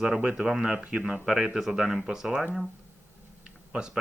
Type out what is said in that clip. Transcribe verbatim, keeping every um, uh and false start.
Заробити, вам необхідно перейти за даним посиланням. Ось.